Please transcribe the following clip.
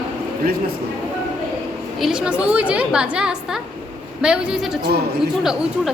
ইলিশ মাছ কই? ইলিশ মাছ ওই যে বাজা আস্তা ভাই, ওই যে যেটা চুল, ওই চুলটা।